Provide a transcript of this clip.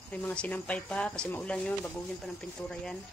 May mga sinampay pa kasi maulan yun, baguhin pa ng pintura yan.